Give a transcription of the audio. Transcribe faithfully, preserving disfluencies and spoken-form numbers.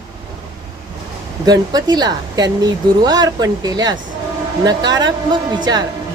गणपतीला त्यांनी दुर्वा अर्पण केल्यास नकारात्मक विचार.